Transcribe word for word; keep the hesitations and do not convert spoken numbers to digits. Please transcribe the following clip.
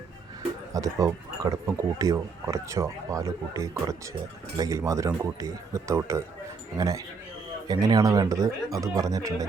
അതിപ്പോൾ കടുപ്പം കൂട്ടിയോ കുറച്ചോ, പാൽ കൂട്ടി കുറച്ച്, അല്ലെങ്കിൽ മധുരം കൂട്ടി വിത്തൗട്ട്, അങ്ങനെ എങ്ങനെയാണോ വേണ്ടത് അത് പറഞ്ഞിട്ടുണ്ടെങ്കിൽ.